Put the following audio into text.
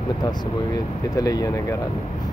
የምታስበው የተለየ ነገር አለ?